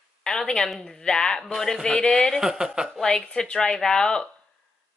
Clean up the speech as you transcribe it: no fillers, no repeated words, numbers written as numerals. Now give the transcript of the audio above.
I don't think I'm that motivated, like, to drive out.